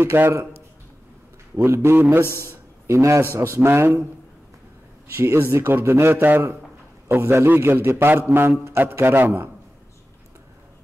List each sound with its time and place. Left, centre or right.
0.0 s a man's voice: right
1.6 s a man's voice: right
2.4 s a sound: right
3.3 s a man's voice: right
5.1 s a man's voice: right